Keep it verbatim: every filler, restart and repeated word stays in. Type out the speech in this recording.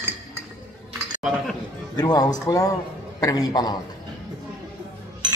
Druhá hospoda, první panák.